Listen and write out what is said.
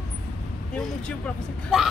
Tem um motivo pra você.